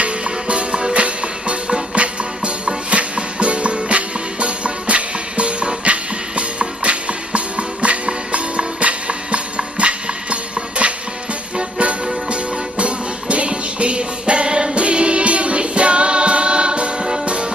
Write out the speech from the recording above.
Рушнички стелилися.